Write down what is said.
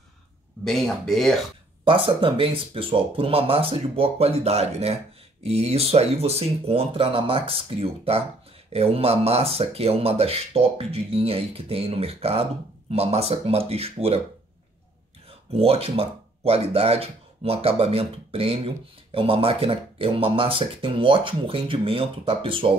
Bem aberto. Passa também, pessoal, por uma massa de boa qualidade, né? E isso aí você encontra na Maxcryl, tá? É uma massa que é uma das top de linha aí que tem aí no mercado. Uma massa com uma textura com ótima qualidade, um acabamento premium. É uma máquina, é uma massa que tem um ótimo rendimento, tá, pessoal?